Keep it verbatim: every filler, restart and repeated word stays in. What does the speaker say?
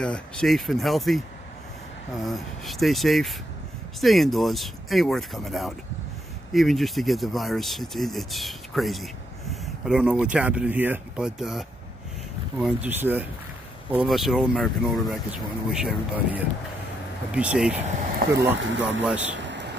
Uh, safe and healthy. Uh, stay safe. Stay indoors. Ain't worth coming out. Even just to get the virus. It's, it, it's crazy. I don't know what's happening here, but uh, I want to just, uh, all of us at All American Auto Wreckers want to wish everybody uh, be safe. Good luck and God bless.